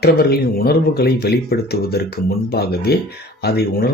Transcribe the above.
மற்றவர்களின் உணர்வுகளை வெளிப்படுத்துவதற்கு முன்பாகவே அதை.